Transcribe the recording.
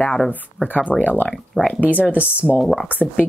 Out of recovery alone, right? These are the small rocks. The big